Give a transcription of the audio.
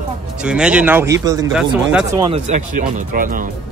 So imagine now rebuilding the whole motor. That's the one that's actually on it right now.